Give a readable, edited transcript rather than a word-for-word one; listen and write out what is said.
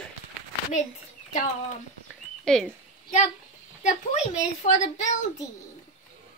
Mid-dom. Ooh. The appointment is for the building.